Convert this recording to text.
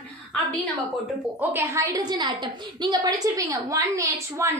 அப்படின்னு நம்ம போட்டிருப்போம். Okay, hydrogen atom நீங்க படிச்சிருப்பீங்க 1H1.